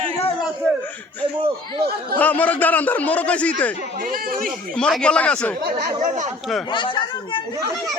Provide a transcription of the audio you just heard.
হ্যাঁ, মোরগ দাঁড়ান দাঁড়ান, মোরগ হয়েছে ইতে, মোরগ কলা গাছে। হ্যাঁ।